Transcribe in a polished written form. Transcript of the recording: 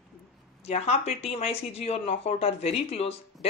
यहाँ पे team ICG और knockout are very close.